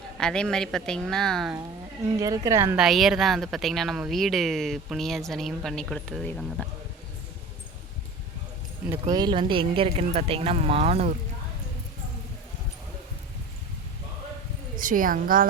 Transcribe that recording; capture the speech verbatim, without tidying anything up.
அதே மாதிரி பார்த்திங்கன்னா இங்கே இருக்கிற அந்த ஐயர் தான் வந்து பார்த்திங்கன்னா நம்ம வீடு புண்ணியார்ச்சனையும் பண்ணி கொடுத்தது இவங்க தான். இந்த கோயில் வந்து எங்கே இருக்குதுன்னு பார்த்தீங்கன்னா மானூர் ஸ்ரீ அங்காள.